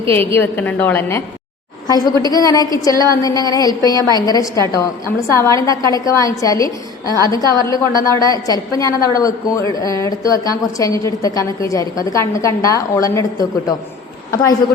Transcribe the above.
കഴുകി വെക്കുന്നുണ്ട് ഓളെന്നെ. ഹൈഫക്കുട്ടിക്ക് ഇങ്ങനെ കിച്ചണിൽ വന്ന് തന്നെ അങ്ങനെ ഹെൽപ്പ് ചെയ്യാൻ ഭയങ്കര ഇഷ്ടമാട്ടോ. നമ്മൾ സവാളയും തക്കാളിയൊക്കെ വാങ്ങിച്ചാൽ അത് കവറിൽ കൊണ്ടുവന്ന് അവിടെ ചിലപ്പോൾ ഞാനത് അവിടെ വെക്കും, എടുത്ത് വെക്കാൻ കുറച്ച് കഴിഞ്ഞിട്ട് എടുത്ത് വെക്കാന്നൊക്കെ വിചാരിക്കും. അത് കണ്ണ് കണ്ടാൽ ഓളെന്നെ എടുത്ത് വെക്കും കേട്ടോ. അപ്പോൾ ഹൈഫക്കുട്ടി.